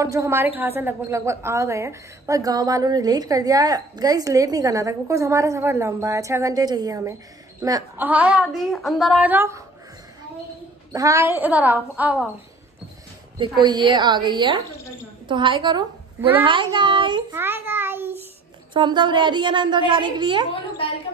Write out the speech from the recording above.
और जो हमारे खास हैं लगभग लगभग आ गए हैं, पर गांव वालों ने लेट कर दिया है। गाइस लेट नहीं करना था because हमारा सफ़र लंबा है, 6 घंटे चाहिए हमें। मैं हाय आदि, अंदर आ जाओ। हाय, इधर आओ, आओ आओ। देखो ये आ गई है, तो हाय करो, बोलो hi guys. Hi guys. तो हम सब रेडी है ना अंदर जाने के लिए?